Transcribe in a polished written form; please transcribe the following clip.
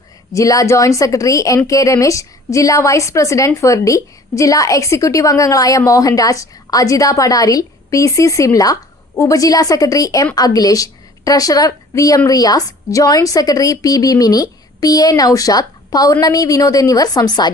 ജില്ലാ joint secretary N K Ramesh, ജില്ലാ vice president ഫെർഡി, ജില്ലാ എക്സിക്യൂട്ടീവ് അംഗങ്ങളായ മോഹൻരാജ്, അജിത പടാരിൽ, പി സി സിംല, ഉപജില്ലാ secretary M Akhilesh, treasurer V M Riyas, joint secretary P B mini, P A Naushad, Pournami Vinod എന്നിവർ സംസാരിച്ചു.